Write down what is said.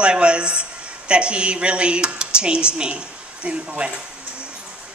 I was that he really changed me in a way.